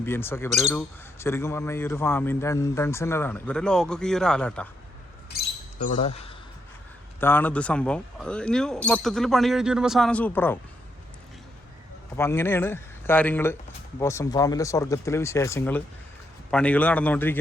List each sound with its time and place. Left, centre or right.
0.0 s a man's voice: centre
5.3 s basketball bounce: left
5.8 s speech: left
7.2 s speech: centre
12.1 s a man's voice: centre